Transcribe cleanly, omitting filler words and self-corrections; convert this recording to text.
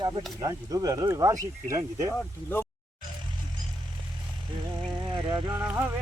આપણે ઢીલાને કીધું વહેલો વાર શીખ ઢીલાને કીધે. ઢીલો. રજણ હવે.